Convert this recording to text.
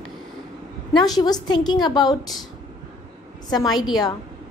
Now she was thinking about some idea.